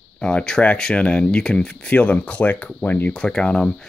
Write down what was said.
traction, and you can feel them click when you click on them.